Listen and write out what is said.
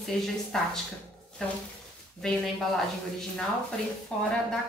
Seja estática. Então, veio na embalagem original, porém fora da